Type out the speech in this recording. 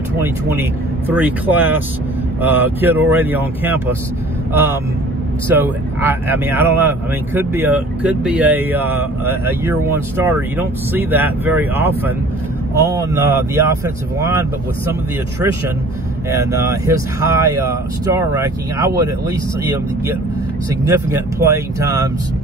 2023 class, kid already on campus. So I mean, I don't know. I mean, could be a year one starter. You don't see that very often on the offensive line, but with some of the attrition and his high star ranking, I would at least see him get significant playing times.